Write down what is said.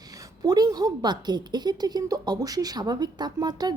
Pudding হোক বা cake, এক্ষেত্রে কিন্তু অবশ্যই স্বাভাবিক তাপমাত্রায়।